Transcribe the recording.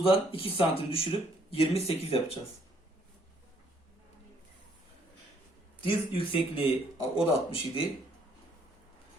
Buradan 2 santim düşürüp 28 yapacağız. Diz yüksekliği o da 60 idi.